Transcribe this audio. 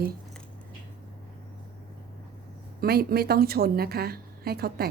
ไม่ต้องชนนะคะ ให้เขาแตก